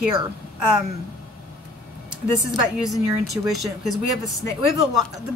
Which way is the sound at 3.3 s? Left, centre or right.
Centre.